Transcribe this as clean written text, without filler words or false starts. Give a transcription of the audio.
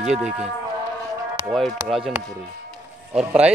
ये देखें वाइट राजनपुरी। और प्राइस।